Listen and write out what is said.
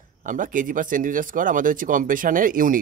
আমরা KG per centimetre square আমাদের হচ্ছে কম্প্রেশনের ইউনিট।